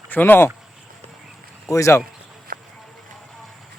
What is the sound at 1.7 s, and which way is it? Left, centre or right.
Speech, left.